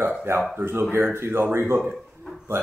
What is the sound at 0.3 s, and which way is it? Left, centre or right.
Speech, right.